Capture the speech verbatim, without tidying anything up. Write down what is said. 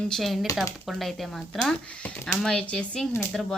చేయండి తప్పకుండా అయితే మాత్రం. అమ్మాయి వచ్చేసి నిద్ర.